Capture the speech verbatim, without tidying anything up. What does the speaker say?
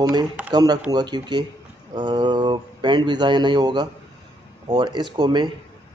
मैं कम रखूँगा क्योंकि पेंट भी ज़ाया नहीं होगा और इसको मैं।